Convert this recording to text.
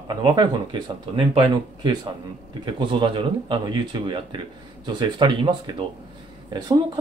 若い方の K さんと年配の K さんって結婚相談所のね、YouTube やってる女性2人いますけど、その方